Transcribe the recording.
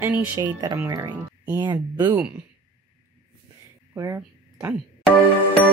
Any shade that I'm wearing. And boom, we're done.